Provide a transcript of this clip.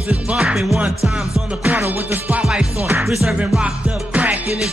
Is bumping one times on the corner with the spotlights on. Reserving rocked up crack in his.